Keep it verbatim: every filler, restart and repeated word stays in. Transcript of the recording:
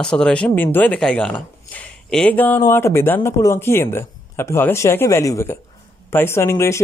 හතර දශම බිංදුවයි දෙකයි ගාණක්. ඒ ගාන ඔයාට බෙදන්න පුළුවන් කීයෙන්ද? අපි හොයාගත්ත ෂෙයා එකේ වැලියු එක. Price අර්නින් ratio.